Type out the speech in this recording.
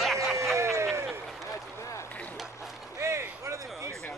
Hey, what are the